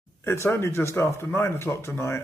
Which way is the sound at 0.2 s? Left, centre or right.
Left.